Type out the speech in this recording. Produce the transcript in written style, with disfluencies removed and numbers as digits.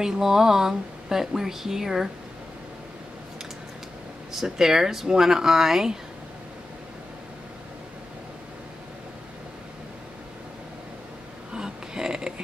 Long, but we're here. So there's one eye. Okay.